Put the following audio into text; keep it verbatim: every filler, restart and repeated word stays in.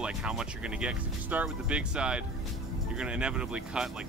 Like how much you're gonna get, because if you start with the big side, you're gonna inevitably cut like